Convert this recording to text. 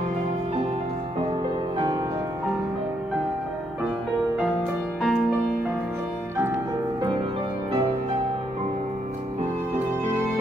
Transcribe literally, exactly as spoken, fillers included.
(no speech)